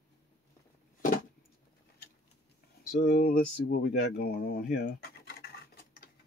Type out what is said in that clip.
So let's see what we got going on here.